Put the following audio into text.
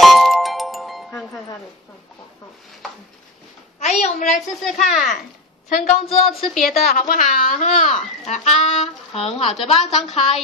看看它的状况哈。哎呦，我们来吃吃看，成功之后吃别的好不好？哈，来啊，很好，嘴巴张开。